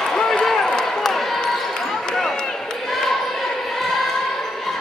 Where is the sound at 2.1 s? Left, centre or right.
Centre.